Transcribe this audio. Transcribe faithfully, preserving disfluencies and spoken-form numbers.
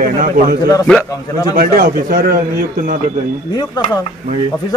ना कोणूच? Municipality officer नियुक्त ना तर थंय? नियुक्त आसा. मागीर? ऑफिसर.